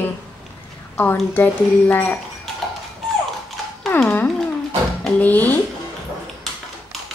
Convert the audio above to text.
On daddy lap. Ali.